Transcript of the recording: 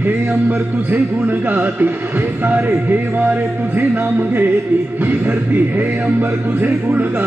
हे अंबर तुझे गुण गाती, हे तारे हे वारे तुझे नाम घेती, ही धरती हे अंबर तुझे गुण.